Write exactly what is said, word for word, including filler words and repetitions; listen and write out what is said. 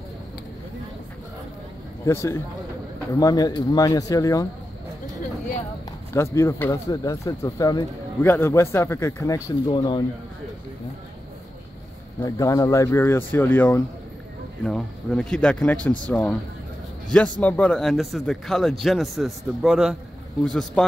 Yes, it remind me, remind me of Sierra Leone? Yeah. That's beautiful. That's it. That's it. So family, we got the West Africa connection going on. Yeah. Yeah, Ghana, Liberia, Sierra Leone. You know, we're gonna keep that connection strong. Yes, my brother, and this is the Color Genesis, the brother who's responsible.